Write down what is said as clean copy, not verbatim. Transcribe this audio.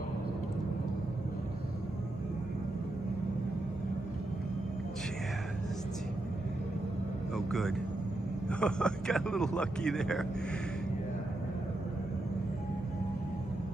Just, oh, good. Got a little lucky there.